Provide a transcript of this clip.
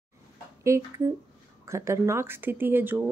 एक खतरनाक स्थिति है जो।